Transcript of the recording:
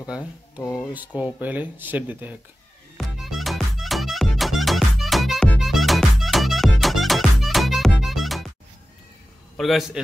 है, तो इसको पहले शेप देते हैं। और गाइस।